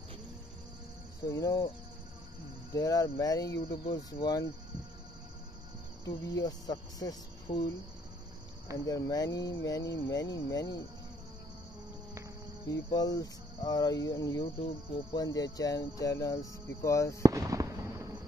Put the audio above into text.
So there are many YouTubers want to be a successful, and there are many, many, many, many people are on YouTube open their channels because.